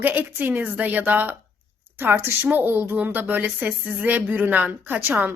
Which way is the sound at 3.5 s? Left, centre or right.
Right.